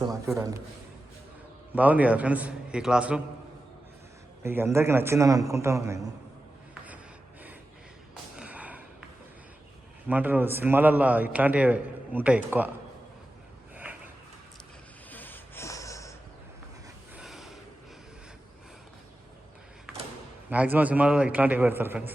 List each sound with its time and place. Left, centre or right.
0.3 s a man's voice: centre
1.7 s a man's voice: centre
4.4 s a man's voice: centre
8.1 s a sound: centre
10.1 s a man's voice: centre
15.1 s snort: centre
17.2 s gasp: centre
20.5 s a man's voice: centre